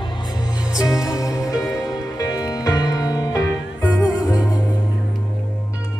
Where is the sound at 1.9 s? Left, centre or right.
Left.